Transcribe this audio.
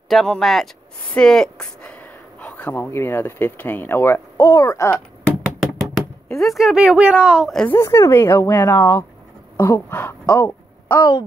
Double match, 6. Oh, come on, give me another 15. Or is this going to be a win all? Is this going to be a win all? Oh, oh, oh.